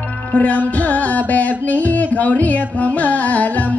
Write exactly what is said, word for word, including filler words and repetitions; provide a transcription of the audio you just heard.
รำท่าแบบนี้เขาเรียกพม่าลำ